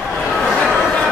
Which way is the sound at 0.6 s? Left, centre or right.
Centre.